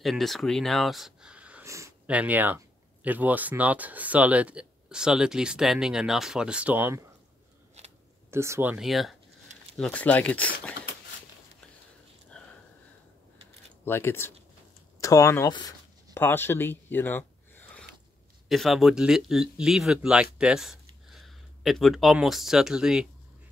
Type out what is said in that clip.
In this greenhouse, and yeah, it was not solidly standing enough for the storm. This one here looks like it's torn off partially, you know. If I would leave it like this, it would almost certainly